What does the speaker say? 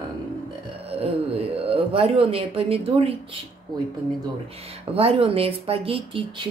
Вареные помидоры, ой, помидоры, вареные спагетти.